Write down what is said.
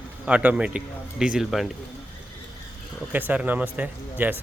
Automatic diesel బండి. Okay sir, నమస్తే, జై.